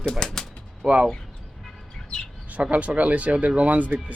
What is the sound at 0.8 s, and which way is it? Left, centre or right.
Speech, centre.